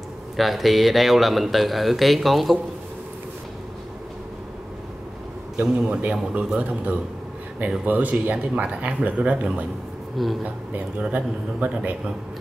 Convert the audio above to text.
Rồi thì đeo là mình từ ở cái ngón út, giống như mình đeo một đôi vớ thông thường. Này là vớ suy giãn tĩnh mạch, áp lực nó rất là mịn. Đó, đeo cho nó rất là đẹp luôn.